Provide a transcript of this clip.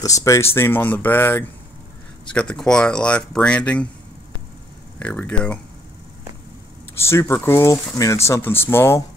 The space theme on the bag. It's got the Quietlife branding. There we go. Super cool. I mean, it's something small.